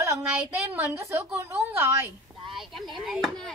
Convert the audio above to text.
Lần này team mình có sữa cun uống rồi. Đây, chấm điểm đi.